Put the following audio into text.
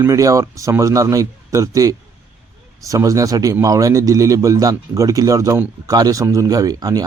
मीडियावर समजणार नाही, तर ते समजण्यासाठी मावळ्याने दिलेले बलिदान गडकिल्ल्यावर जाऊन कार्य समजून घ्यावे आणि.